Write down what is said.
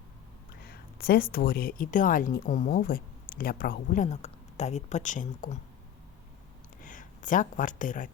Це створює ідеальні умови для прогулянок та відпочинку. Ця квартира.